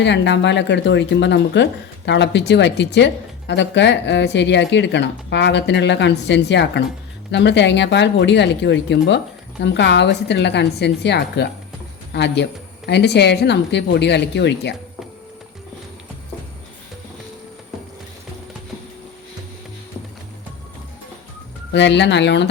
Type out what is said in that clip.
രണ്ടാം പാലൊക്കെ എടുത്ത് ഒഴിക്കുമ്പോൾ നമുക്ക് തിളപ്പിച്ച് വറ്റിച്ച് അതൊക്കെ ശരിയാക്കി എടുക്കണം. പാകത്തിനുള്ള കൺസിസ്റ്റൻസി ആക്കണം. നമ്മൾ തേങ്ങാപ്പാൽ പൊടി കലക്കി ഒഴിക്കുമ്പോൾ നമുക്ക് ആവശ്യത്തിനുള്ള കൺസിസ്റ്റൻസി ആക്കുക ആദ്യം. അതിന്റെ ശേഷം നമുക്ക് ഈ പൊടി കലക്കി ഒഴിക്കാം. അതെല്ലാം നല്ലോണം.